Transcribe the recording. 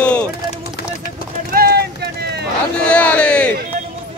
పనులను మూసివేసే కుట్రను వెంటనే రద్దు చేయాలి.